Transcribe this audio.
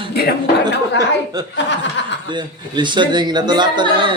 Di na mukha na usahay. Lisod yung lato-lato na.